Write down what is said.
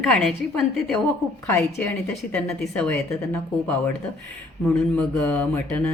खाण्याची, पण ते तेव्हा खूप खायचे आणि तशी त्यांना ती सवय आहे, तर त्यांना खूप आवडतं. म्हणून मग मटण.